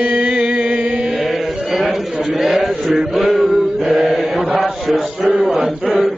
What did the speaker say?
True blue, they're good hushes through and through.